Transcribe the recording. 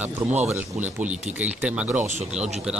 Promuovere alcune politiche. Il tema grosso che oggi peraltro